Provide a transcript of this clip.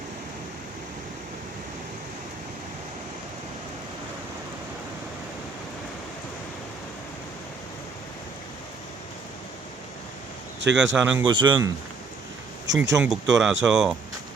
제가 사는 곳은 충청북도라서.